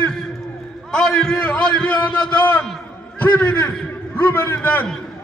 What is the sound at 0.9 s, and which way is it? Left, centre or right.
A man's voice, centre.